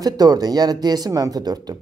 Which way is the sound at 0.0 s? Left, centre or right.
Right.